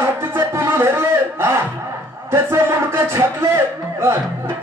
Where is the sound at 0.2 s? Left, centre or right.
Right.